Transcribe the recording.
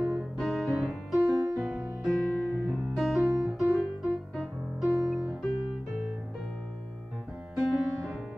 (no speech)